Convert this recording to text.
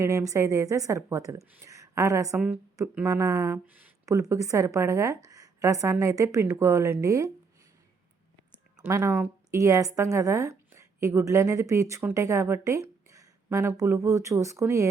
Medium size అయితే సరిపోతుంది. ఆ రసం మన పులుపుకి సరిపడగా రసాన్ని అయితే పిండుకోవాలండి. మనం ఇవి వేస్తాం కదా, ఈ గుడ్లు అనేది పీల్చుకుంటాయి కాబట్టి మన పులుపు చూసుకుని.